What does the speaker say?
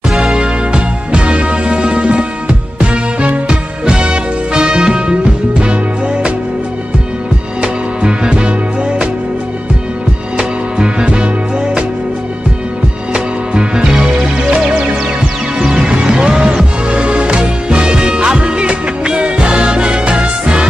I believe in love.